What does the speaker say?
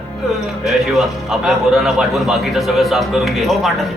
ए शिवा, आपल्या पोरांना पाठवून बाकीचं सगळं साफ करून घे. हो पांडा.